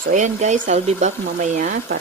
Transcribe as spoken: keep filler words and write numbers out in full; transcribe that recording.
So, ayan guys, I'll be back mamaya para